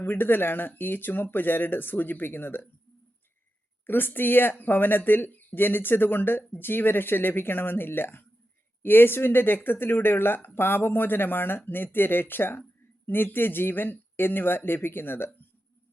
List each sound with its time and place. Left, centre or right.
0.0 s speech: left
3.8 s speech: left